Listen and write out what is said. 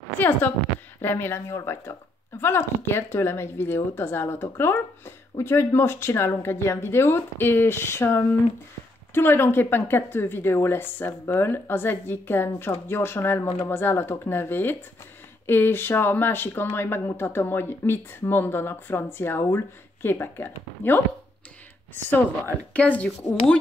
Sziasztok! Remélem, jól vagytok. Valaki kért tőlem egy videót az állatokról, úgyhogy most csinálunk egy ilyen videót, és tulajdonképpen kettő videó lesz ebből. Az egyiken csak gyorsan elmondom az állatok nevét, és a másikon majd megmutatom, hogy mit mondanak franciául képekkel. Jó? Szóval kezdjük úgy,